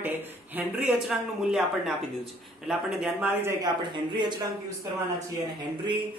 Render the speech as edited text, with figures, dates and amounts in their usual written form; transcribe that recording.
Henry અચળાંકનું મૂલ્ય આપણને આપી દીધું છે, એટલે આપણને ધ્યાનમાં આવી જાય કે આપણે હેનરી અચળાંક યુઝ કરવાના છીએ અને હેનરી.